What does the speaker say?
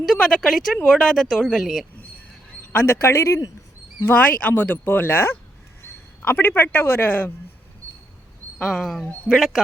இந்து மத களிற்றன் ஓடாத தோல்வலியன், அந்த களிரின் வாய் அமுது போல அப்படிப்பட்ட ஒரு விளக்கம்.